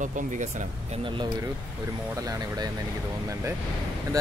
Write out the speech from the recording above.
ഒപ്പം വികസനം എന്നുള്ള ഒരു മോഡലാണ് ഇവിടെ എന്ന് എനിക്ക് തോന്നുന്നുണ്ട്.